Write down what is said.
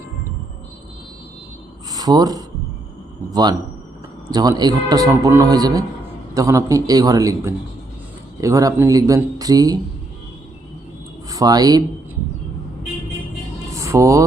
4 1। যখন এই ঘরটা সম্পূর্ণ হয়ে যাবে তখন আপনি এই ঘরে লিখবেন। এই ঘরে আপনি লিখবেন 3 5 4।